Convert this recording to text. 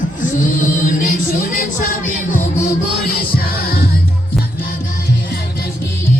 শুনেন শুনেন সবে মোগো বরিশাল, শাপলা গায়ে আকাশ নীলে।